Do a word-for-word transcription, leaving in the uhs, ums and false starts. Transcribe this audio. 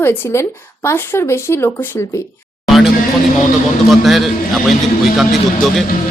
হয়েছিলেন পাঁচশোর বেশি লোকশিল্পী। মাননীয় মুখ্যমন্ত্রী মমতা বন্দ্যোপাধ্যায়ের ঐকান্তিক ঐকান্তিক উদ্যোগে।